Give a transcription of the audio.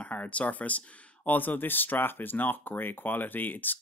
A hard surface. Also, this strap is not great quality. It's